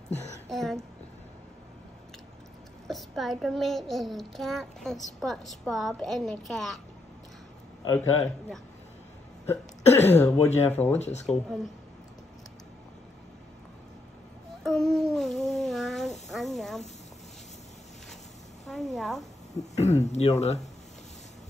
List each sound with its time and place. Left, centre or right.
0.5 s a sound: centre
2.9 s a child's voice: centre
7.8 s a child's voice: centre
14.6 s a sound: centre
18.7 s a child's voice: centre
19.5 s speech: left